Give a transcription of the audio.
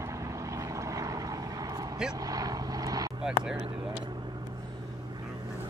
Heel. I Claire to do that. I don't remember.